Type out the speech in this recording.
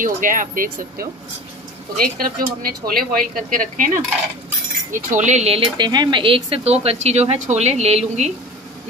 हो गया, आप देख सकते हो। तो एक तरफ जो हमने छोले बॉईल करके रखे हैं ना, ये छोले ले लेते हैं। मैं 1 से 2 करछी जो है छोले ले लूँगी।